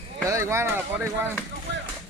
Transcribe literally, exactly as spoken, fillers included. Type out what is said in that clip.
Ya la iguana, la pobre iguana.